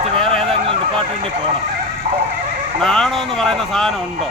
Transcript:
വേറെ ഏതെങ്കിലും ഡിപ്പാർട്ട്മെൻറ്റിൽ പോകണം. നാണമെന്ന് പറയുന്ന സാധനം ഉണ്ടോ?